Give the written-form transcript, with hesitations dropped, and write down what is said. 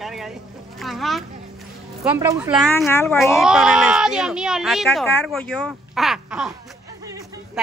Ajá. Compra un flan, algo ahí por el estilo. Dios mío, lindo. Acá cargo yo. Ah.